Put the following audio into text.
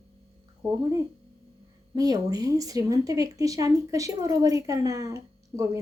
हो म्हणे. मग एवढ्या श्रीमंत व्यक्तीशी आम्ही कशी बरोबरी करणार? गोविंद.